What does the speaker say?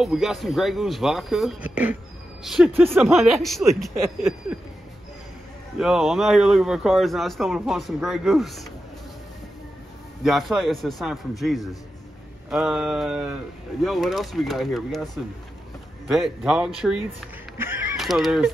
We got some Grey Goose vodka. Shit, this I might actually get. Yo, I'm out here looking for cars and I stumbled upon some Grey Goose. Yeah, I feel like it's a sign from Jesus. Yo, what else we got here? We got some vet dog treats. So there's